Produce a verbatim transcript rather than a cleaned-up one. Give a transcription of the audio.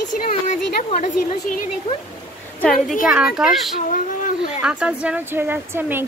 ছিল মামাজিটা ফটো ছিল সেইটা দেখুন। চারিদিকে আকাশ, আকাশ যেন ছেড়ে যাচ্ছে মেঘ।